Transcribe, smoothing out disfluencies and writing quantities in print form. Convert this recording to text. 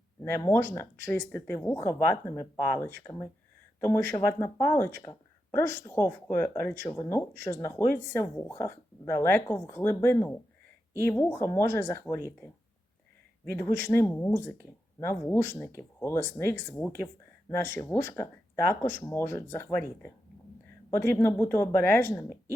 Не можна чистити вуха ватними паличками, тому що ватна паличка проштовхує речовину, що знаходиться в вухах, далеко в глибину, і вухо може захворіти. Від гучної музики, навушників, голосних звуків наші вушка також можуть захворіти. Потрібно бути обережними і